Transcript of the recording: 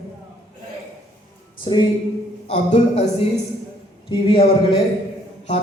Shri Abdul Azeez TV അവർകളെ.